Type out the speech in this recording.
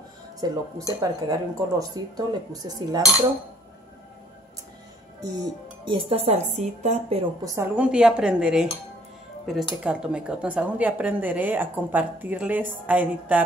Se lo puse para que agarre un colorcito, le puse cilantro y esta salsita, pero pues algún día aprenderé. Pero este caldo me quedó tan. Algún día aprenderé a compartirles, a editar.